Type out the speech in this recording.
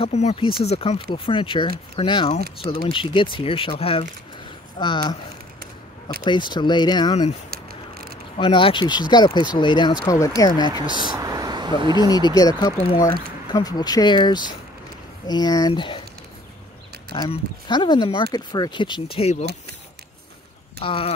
Couple more pieces of comfortable furniture for now, so that when she gets here, she'll have a place to lay down. And oh no, actually she's got a place to lay down. It's called an air mattress. But we do need to get a couple more comfortable chairs, and I'm kind of in the market for a kitchen table.